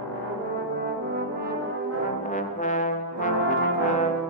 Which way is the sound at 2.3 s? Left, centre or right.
Centre.